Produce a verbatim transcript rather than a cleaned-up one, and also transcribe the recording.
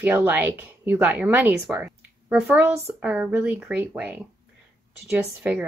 Feel like you got your money's worth. Referrals are a really great way to just figure